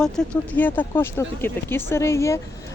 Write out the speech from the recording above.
Тут є також, тут такі сири є.